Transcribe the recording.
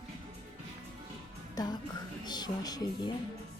Так, що ще є?